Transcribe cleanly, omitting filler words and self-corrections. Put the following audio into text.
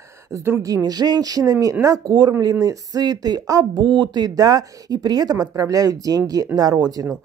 с другими женщинами, накормлены, сыты, обуты, да, и при этом отправляют деньги на родину.